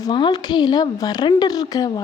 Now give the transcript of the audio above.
வாழ்க்கையில் வறண்டு இருக்கிற.